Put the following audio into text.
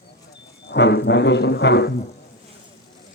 Hello, hello.